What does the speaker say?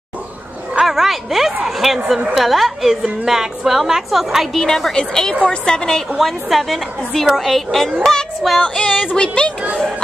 All right, this handsome fella is Maxwell. Maxwell's ID number is A4781708, and Maxwell is, we think,